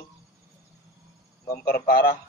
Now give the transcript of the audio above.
Memperparah.